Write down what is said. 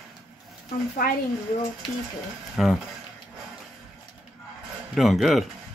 I'm fighting real people. Huh. You're doing good.